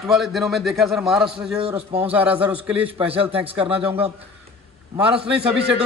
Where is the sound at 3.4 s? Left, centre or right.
Centre.